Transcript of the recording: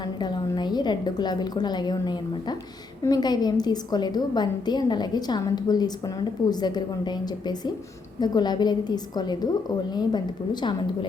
100 అలా ఉన్నాయి. రెడ్ గులాబీలు కూడా అలాగే ఉన్నాయి అనమాట. మేము ఇంకా ఇవేం తీసుకోలేదు. బంతి అండ్ అలాగే చామంతి పూలు తీసుకున్నాం, అంటే పూజ దగ్గరకు ఉంటాయని చెప్పేసి. ఇంకా గులాబీలు అయితే తీసుకోలేదు, ఓన్లీ బంతి పూలు చామంతి పూలు.